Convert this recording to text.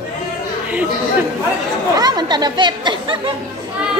Ah, mantadapit.